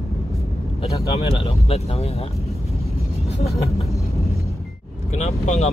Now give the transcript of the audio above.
Ada kamera dong, lihat kamera. Kenapa nggak?